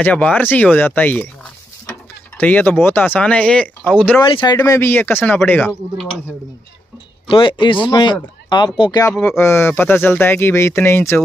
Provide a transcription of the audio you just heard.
अच्छा, बाहर से ही हो जाता है ये। तो ये तो बहुत आसान है। ये उधर वाली साइड में भी ये कसना पड़ेगा? उधर वाली साइड में। तो इसमें आपको क्या पता चलता है कि भाई इतने इंच?